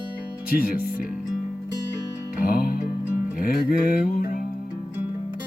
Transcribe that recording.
Jesus said, 다 내게 오라.